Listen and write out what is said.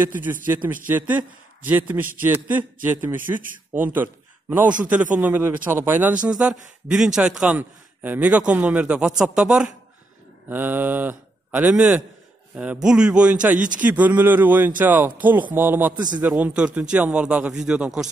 777 77 73 14. Мына ушул телефон номерлерге чалып байланышыңыздар. Биринчи айткан Мегаком номерде WhatsAppта бар. Ал эми бул үй боюнча, ички бөлмөлөрү боюнча толук маалыматты сиздер 14-январдагы видеодон көрсөңүздөр.